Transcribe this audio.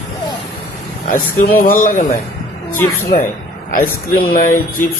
আইসক্রিমও ভাল লাগে নাই? চিপস নাই? আইসক্রিম নাই, চিপস।